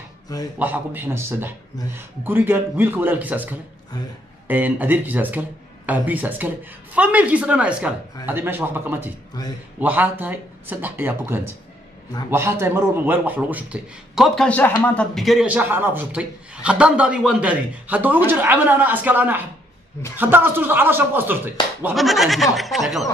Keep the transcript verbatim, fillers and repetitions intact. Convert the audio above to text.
Haye. Waxaa ku bixinaysa saddex. Haye. Gurigan wiilka walaalkiisa iskale, Haye. een, adeerkiisa iskale, aabihiisa iskale, familkiisa dhanaa iskale. Haye. Adi meesha waxba kama tihid. Haye. Waxaa tahay saddex ayaa ku keentay. Nacam. Waxaa tahay mar walba weel wax lagu shubtay. Koobkan shaaxa maanta bikeriga shaaxa anaa ku shubtay. Haddaan daadiy waan daadiyey, hadduu igu jiro cabana anaa iskale, anaa xab. Haddaan asturto calooshaan ku asturtay, waxba ma dhaantid sheekada.